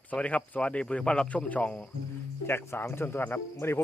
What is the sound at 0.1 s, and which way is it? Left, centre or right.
Speech, centre.